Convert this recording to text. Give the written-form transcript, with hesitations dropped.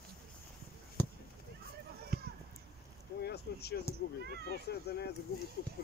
То е ясно, че ще я загуби. Въпросът е да не я загуби тук.